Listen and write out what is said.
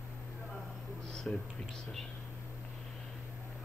Save picture.